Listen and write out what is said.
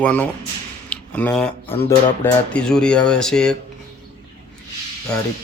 અને અંદર આપણે આ તિજોરી આવે છે એક આ રીત.